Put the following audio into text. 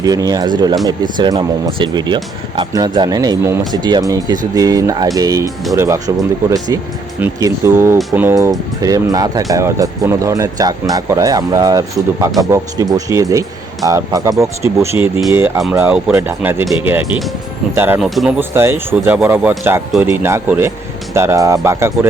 Video নিয়ে হাজির হলাম এপিস সেরেনা মৌমাছির ভিডিও। আপনারা জানেন এই মৌমাছিটি আমি কিছুদিন আগেই ধরে বাক্সবন্দি করেছি, কিন্তু কোনো ফ্রেম না থাকায়, অর্থাৎ কোনো ধরনের চাক না করায় আমরা শুধু ফাঁকা বক্সটি বসিয়ে দেই। আর ফাঁকা বক্সটি বসিয়ে দিয়ে আমরা উপরে ঢাকনা দিয়ে ঢেকে রাখি। তারা নতুন অবস্থায় সোজা বরাবর চাক তৈরি না করে তারা বাঁকা করে।